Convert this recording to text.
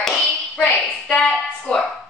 Erase that score.